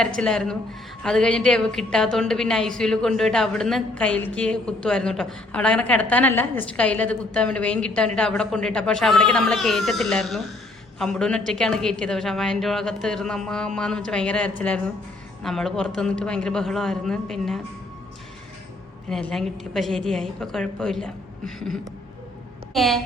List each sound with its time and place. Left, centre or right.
0.1 s a woman's voice: centre
19.1 s a woman's voice: centre